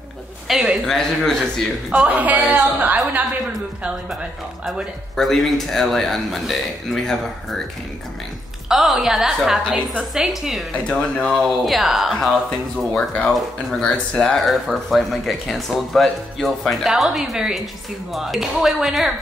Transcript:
Anyways. Imagine if it was just you. Oh, hell no. I would not be able to move to LA by myself. I wouldn't. We're leaving to LA on Monday, and we have a hurricane coming. Oh, yeah, that's happening, so stay tuned. I don't know how things will work out in regards to that, or if our flight might get canceled, but you'll find out. That will be a very interesting vlog. The giveaway winner